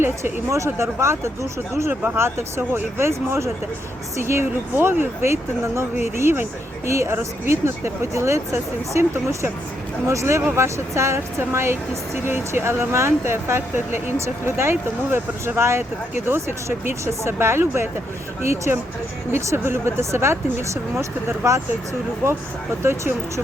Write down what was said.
І може дарувати дуже-дуже багато всього. І ви зможете з цією любов'ю вийти на новий рівень і розквітнути, поділитися цим всім, тому що, можливо, ваше серце має якісь зцілюючі елементи, ефекти для інших людей, тому ви проживаєте такий досвід, щоб більше себе любити. І чим більше ви любите себе, тим більше ви можете дарувати цю любов оточуючому.